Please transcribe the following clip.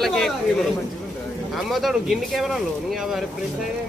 అమ్మతోడు గిన్ని కెమెరాలు నీ.